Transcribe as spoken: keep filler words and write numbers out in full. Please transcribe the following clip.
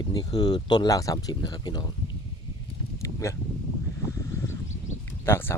นี่คือต้นรากสามสิบนะครับพี่น้อง เนี่ย รากสาม